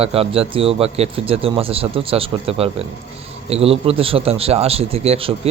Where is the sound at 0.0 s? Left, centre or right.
Right.